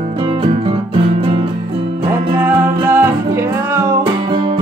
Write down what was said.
And I love you.